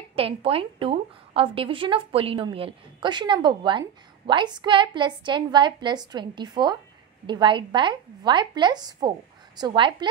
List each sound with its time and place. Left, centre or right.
0.1 s a woman's voice: right